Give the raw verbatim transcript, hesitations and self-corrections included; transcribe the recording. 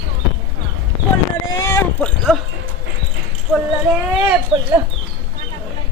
পড়লো রে, পড়লো, পড়লো রে, পড়লো।